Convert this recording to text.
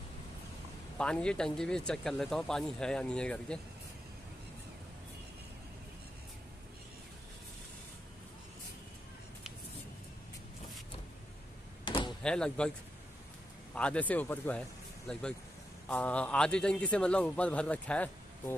पानी की टंकी भी चेक कर लेता हूँ पानी है या नहीं है करके। तो है लगभग आधे से ऊपर को है, लगभग आधी टंकी से मतलब ऊपर भर रखा है। तो।